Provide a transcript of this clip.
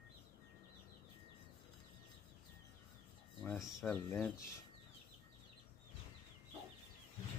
Um excelente.